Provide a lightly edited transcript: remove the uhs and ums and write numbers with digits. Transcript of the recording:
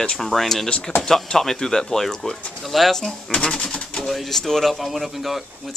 Catch from Brandon. Just talk me through that play real quick. The last one? Mm-hmm. Well, he just threw it up. I went up and went.